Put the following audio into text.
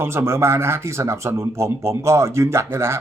เสมอมานะฮะที่สนับสนุนผม ผมก็ยืนหยัดนี่แหละฮะ